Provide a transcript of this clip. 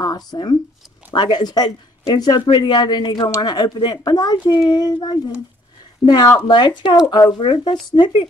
Awesome. Like I said, it's so pretty I didn't even want to open it, but I did. Now, let's go over the snippet.